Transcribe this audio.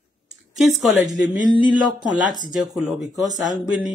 King's College lèmi ní lọ́kàn láti jẹ́ kó lọ because à ń gbé ní.